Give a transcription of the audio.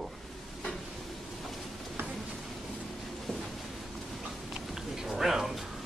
We come around.